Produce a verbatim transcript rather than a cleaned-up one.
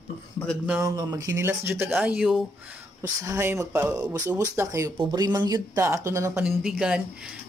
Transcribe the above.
Bagagnaw nga maghinilas jud tag ayo. Usahay magpaubos-ubos ta kayo pobre man gyud ta, ato na lang panindigan.